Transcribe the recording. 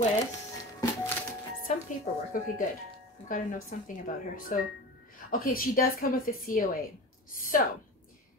With some paperwork. Okay, good. I've got to know something about her. So, okay, she does come with a COA. So,